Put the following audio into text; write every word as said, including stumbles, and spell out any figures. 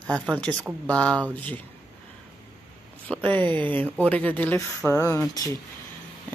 A Francesco Baldi, é, Orelha de Elefante.